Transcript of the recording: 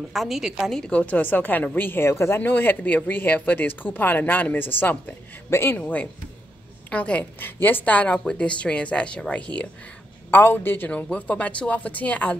I need to go to some kind of rehab, because I know it had to be a rehab for this Coupon Anonymous or something. But anyway, okay, let's start off with this transaction right here. All digital. Well, for my 2 off of 10, I